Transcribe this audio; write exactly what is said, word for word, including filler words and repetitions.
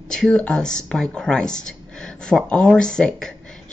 to us by Christ. For our sake,